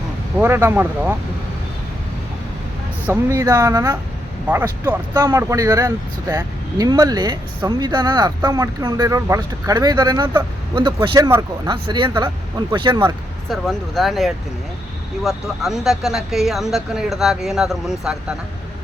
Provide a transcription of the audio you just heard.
ಹೋರಾಟ ಮಾಡಿದ್ರು. ಸಂವಿಧಾನನ ಭಾಳಷ್ಟು ಅರ್ಥ ಮಾಡ್ಕೊಂಡಿದ್ದಾರೆ ಅನಿಸುತ್ತೆ. ನಿಮ್ಮಲ್ಲಿ ಸಂವಿಧಾನನ ಅರ್ಥ ಮಾಡ್ಕೊಂಡಿರೋರು ಭಾಳಷ್ಟು ಕಡಿಮೆ ಇದ್ದಾರೆ ಅನ್ನೋ ಒಂದು ಕ್ವಶನ್ ಮಾರ್ಕು. ನಾನು ಸರಿ ಅಂತಲ್ಲ, ಒಂದು question mark. Sir, ಒಂದು ಉದಾಹರಣೆ ಹೇಳ್ತೀನಿ. ಇವತ್ತು ಅಂಧಕನ ಕೈ ಅಂಧಕನ ಹಿಡ್ದಾಗ ಏನಾದರೂ ಮುಂದೆ ಸಾಗ್ತಾನ?